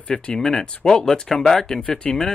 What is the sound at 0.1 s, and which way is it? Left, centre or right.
Speech, centre.